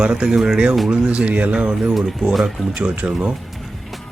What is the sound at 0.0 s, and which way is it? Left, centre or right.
Speech, centre.